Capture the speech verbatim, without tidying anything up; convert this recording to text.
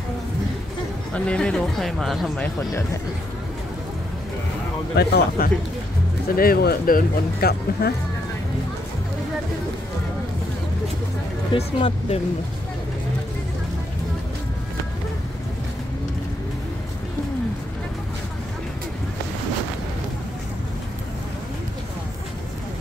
อันนี้ไม่รู้ใครมาทำไมคนเยอะแท้ ไปต่อค่ะ จะได้เดินวนกลับนะคะ คริสต์มาสเต็ม